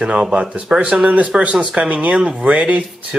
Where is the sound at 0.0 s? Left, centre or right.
Right.